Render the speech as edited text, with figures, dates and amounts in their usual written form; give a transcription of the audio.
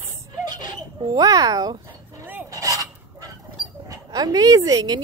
Wow. Amazing. And